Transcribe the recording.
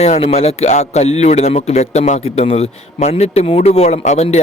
മലക്ക് ആ കല്ലിലൂടെ നമുക്ക് വ്യക്തമാക്കി തന്നത്. മണ്ണിട്ട് മൂടുവോളം അവന്റെ